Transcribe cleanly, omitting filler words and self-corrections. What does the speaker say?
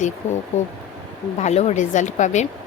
দেখো, খুব ভালো রেজাল্ট পাবে।